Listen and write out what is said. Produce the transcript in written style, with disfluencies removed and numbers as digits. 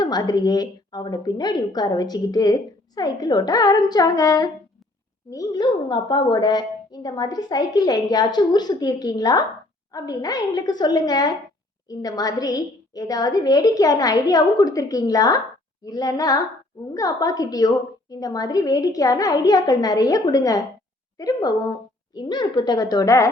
மாதிரியே அவனை பின்னாடி உட்கார வச்சுக்கிட்டு சைக்கிள் ஓட்ட ஆரம்பிச்சாங்க. நீங்களும் உங்கள் அப்பாவோட இந்த மாதிரி சைக்கிளில் எங்கேயாச்சும் ஊர் சுற்றி இருக்கீங்களா? அப்படின்னா எங்களுக்கு சொல்லுங்க. இந்த மாதிரி ஏதாவது வேடிக்கையான ஐடியாவும் கொடுத்துருக்கீங்களா? இல்லைன்னா உங்கள் அப்பா கிட்டேயும் இந்த மாதிரி வேடிக்கையான ஐடியாக்கள் நிறைய கொடுங்க. திரும்பவும் இன்னொரு புத்தகத்தோட.